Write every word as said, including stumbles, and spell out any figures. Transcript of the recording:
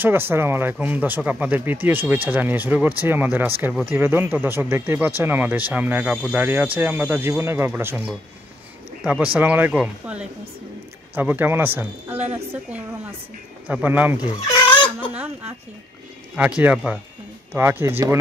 দর্শক আসসালামু আলাইকুম। দর্শক আপনাদের প্রীতি ও শুভেচ্ছা জানিয়ে শুরু করছি আমাদের আজকের প্রতিবেদন। তো দর্শক দেখতেই পাচ্ছেন আমাদের সামনে এক আপু দাঁড়িয়ে আছে, আমরা তার জীবনের গল্পটা শুনবো। তারপর আসসালামু আলাইকুম। ওয়ালাইকুম আসসালাম। তারপর কেমন আছেন? আল্লাহ রাখছে কোন রকম আছে। তারপর নাম কি? আমার নাম আখি। আখি আপা। তো আখি জীবনে